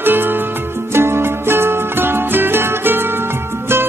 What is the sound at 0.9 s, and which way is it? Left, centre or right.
Music, right.